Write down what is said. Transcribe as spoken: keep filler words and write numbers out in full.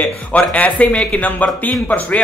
और ऐसे में कि नंबर तीन पर श्रेयस।